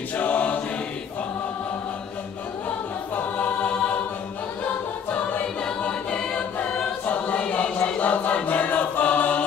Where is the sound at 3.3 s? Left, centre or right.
Left.